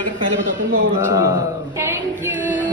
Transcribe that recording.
पहले बताता हूँ और अच्छा। Thank you.